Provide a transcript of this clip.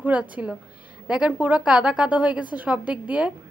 ঘোরাচ্ছিল। দেখেন পুরো কাদা কাদা হয়ে গেছে সব দিক দিয়ে।